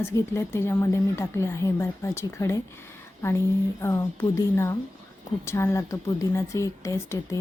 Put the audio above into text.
घेतले, त्याच्यामध्ये मी टाकले आहे बर्फाचे खडे आणि पुदिना. खूप छान लागतो, पुदिनाची एक टेस्ट येते.